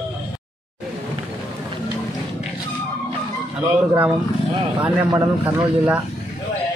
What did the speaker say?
అనుకూరు గ్రామం, పాణ్యం మండలం, కర్నూలు జిల్లా.